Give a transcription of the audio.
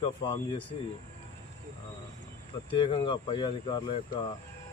form చేసి ప్రత్యేకంగా పై అధికారుల యొక్క